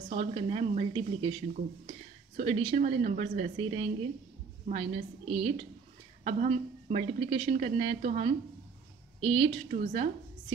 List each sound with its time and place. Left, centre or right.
0.1 s a woman's voice: right